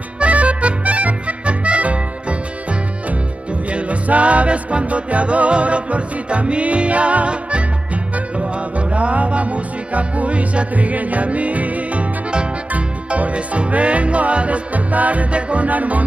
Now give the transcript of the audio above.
Tú bien lo sabes cuando te adoro, florcita mía. Lo adoraba música puisa trigueña a mí. Por eso vengo a despertarte con armonía.